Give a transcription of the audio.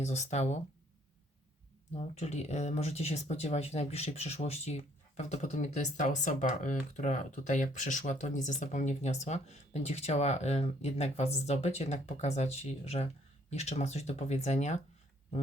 Zostało. No, czyli możecie się spodziewać w najbliższej przyszłości, prawdopodobnie to jest ta osoba, która tutaj jak przyszła, to nic ze sobą nie wniosła. Będzie chciała jednak Was zdobyć, jednak pokazać, że jeszcze ma coś do powiedzenia.